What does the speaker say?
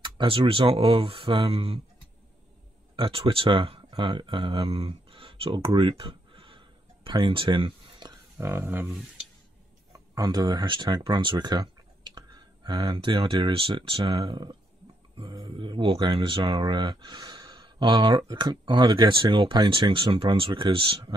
As a result of a Twitter sort of group painting under the hashtag Brunswicker, and the idea is that wargamers are either getting or painting some Brunswickers.